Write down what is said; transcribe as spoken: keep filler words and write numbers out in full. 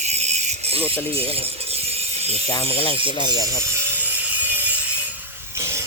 โรตารี่กันนะครับ นี่จางมันกำลังเก็บรายละเอียดครับ